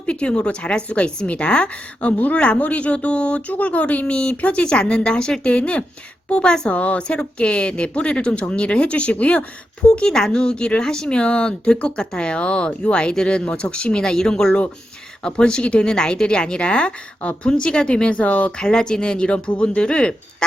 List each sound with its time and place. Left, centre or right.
0.0 s speech: left
2.1 s speech: left
2.4 s speech: left
6.3 s speech: left
6.7 s speech: left
10.1 s speech: centre; by 18.5 s left
18.5 s speech: centre